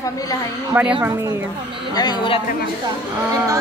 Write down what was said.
Varias familias. Ya. Ah.